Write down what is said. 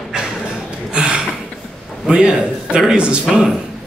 But yeah, 30s is fun.